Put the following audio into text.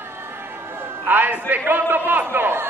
Al secondo posto.